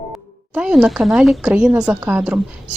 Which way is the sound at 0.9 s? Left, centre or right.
Centre.